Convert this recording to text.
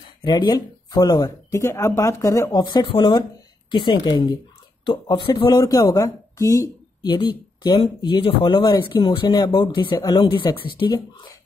Radial follower, ठीक है। अब बात कर रहे हैं ऑफसेट फॉलोवर किसे कहेंगे। तो ऑफसेट फॉलोवर क्या होगा कि यदि कैम ये जो फॉलोवर है इसकी मोशन है about this along this axis, ठीक है।